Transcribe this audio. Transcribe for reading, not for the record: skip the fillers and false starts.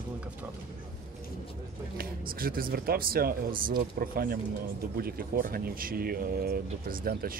Велика втрата. Скажи, ти звертався з проханням до будь-яких органів чи до президента, чи